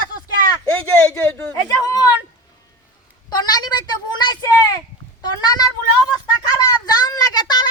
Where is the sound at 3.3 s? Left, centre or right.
Left.